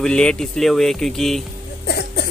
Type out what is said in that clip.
Late इसलिए हुए क्योंकि।